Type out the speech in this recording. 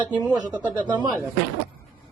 Не может, это, блядь, нормально.